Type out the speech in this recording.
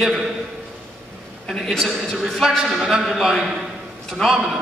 Given. And it's a reflection of an underlying phenomenon.